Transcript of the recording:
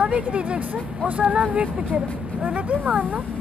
Tabii ki diyeceksin. O senden büyük bir kere. Öyle değil mi anne?